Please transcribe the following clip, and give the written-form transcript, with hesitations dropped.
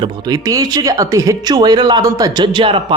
ಇರಬಹುದು. ಇತ್ತೀಚೆಗೆ ಅತಿ ಹೆಚ್ಚು ವೈರಲ್ ಆದಂತ ಜಡ್ಜ್ ಯಾರಪ್ಪ?